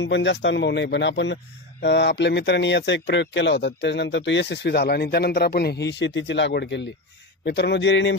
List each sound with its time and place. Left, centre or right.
0.0 s speech: left